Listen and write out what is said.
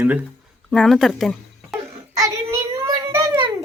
ನಾನು ತರ್ತೇನೆ. ಅದು ನಿನ್ ಮುಂದೆ.